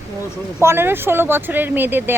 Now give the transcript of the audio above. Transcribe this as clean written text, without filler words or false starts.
15-16 বছরের মেয়েদের।